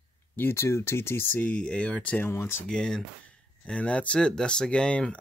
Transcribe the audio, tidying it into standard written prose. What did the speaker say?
YouTube TTC AR10 once again. And that's it. That's the game.